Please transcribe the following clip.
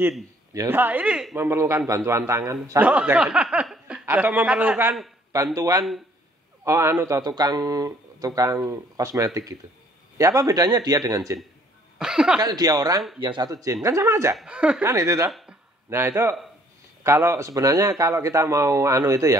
Jin. Ya, nah, ini memerlukan bantuan tangan sama aja kan? Atau memerlukan bantuan oh anu toh tukang tukang kosmetik gitu. Ya apa bedanya dia dengan jin? Kan dia orang, yang satu jin, kan sama aja. Kan itu toh. Nah, itu kalau sebenarnya kalau kita mau anu itu ya.